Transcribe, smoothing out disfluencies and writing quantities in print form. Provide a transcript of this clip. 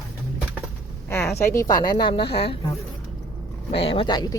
ใช้ดีฝากแนะนำนะคะ ครับ แหมมาจากอยุธ